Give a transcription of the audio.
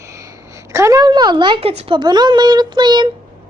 Kanalıma like atıp abone olmayı unutmayın.